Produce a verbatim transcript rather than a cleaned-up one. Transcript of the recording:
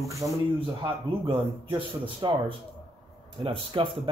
Because I'm gonna use a hot glue gun just for the stars, and I've scuffed the back.